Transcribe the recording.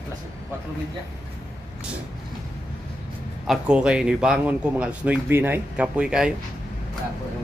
Alas 4:30. Ako kay nibangon ko mga alas 9 na eh. Kapoy kayo.